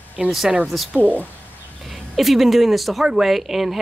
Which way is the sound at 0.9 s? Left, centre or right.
Right.